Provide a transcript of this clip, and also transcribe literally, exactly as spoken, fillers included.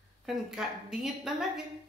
কাৰণ ডিঙিত নালাগে।